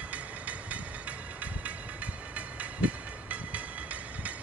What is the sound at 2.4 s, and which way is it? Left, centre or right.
Train, right.